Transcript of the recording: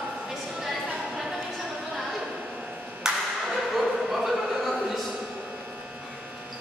Este lugar está completamente abandonado. Nada isso.